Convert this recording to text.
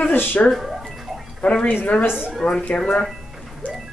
His shirt whenever he's nervous or on camera.